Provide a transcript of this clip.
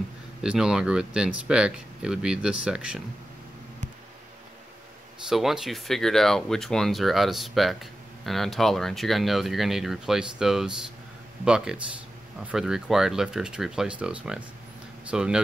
Is no longer within spec, it would be this section. So once you've figured out which ones are out of spec and intolerant, you're going to know that you're going to need to replace those buckets for the required lifters to replace those with. So no